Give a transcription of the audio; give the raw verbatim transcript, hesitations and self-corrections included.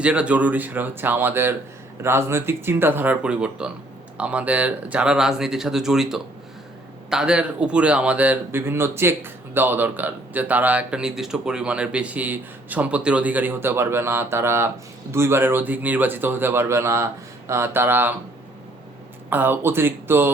যেটা জরুরি সেটা হচ্ছে আমাদের রাজনৈতিক চিন্তাধারার পরিবর্তন। আমাদের যারা রাজনীতির সাথে জড়িত তাদের উপরে আমাদের বিভিন্ন চেক দেওয়া দরকার, যে তারা একটা নির্দিষ্ট পরিমাণের বেশি সম্পত্তির অধিকারী হতে পারবে না, তারা দুইবারের অধিক নির্বাচিত হতে পারবে না, তারা অতিরিক্ত।